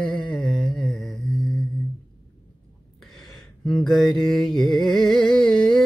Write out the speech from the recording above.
गर ये।